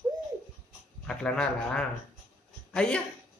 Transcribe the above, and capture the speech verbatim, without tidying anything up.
అట్లనాలా? అయ్యా.